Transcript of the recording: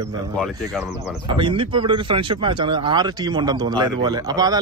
Quality കാണുമ്പോൾ നമുക്ക് മനസ്സിലാവും. അപ്പൊ ഇന്നിപ്പോ ഇവിടെ ഒരു ഫ്രണ്ട്ഷിപ്പ് മാച്ചാണ്, 6 ടീം ഉണ്ടെന്ന് തോന്നുന്നില്ല ഇതുപോലെ. അപ്പൊ.